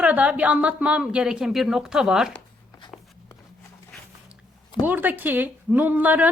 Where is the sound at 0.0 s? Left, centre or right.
Right.